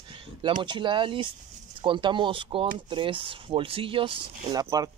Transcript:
La mochila Alice contamos con tres bolsillos en la parte.